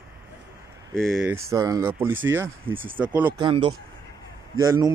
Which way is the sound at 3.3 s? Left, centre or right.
Right.